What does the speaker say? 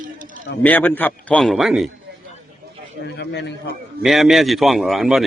แม่เพิ่นทับท้องหรือมั้งนี่ แม่นครับ แม่หนึ่งท้อง แม่สิท้องเหรออันบ่